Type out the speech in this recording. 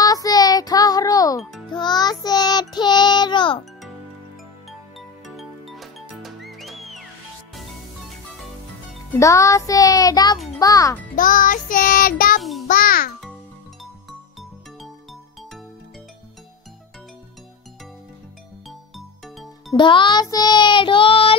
से ठहरो। ढ से ठेरो। ड से डब्बा। ड से डब्बा। ढ से ढोल।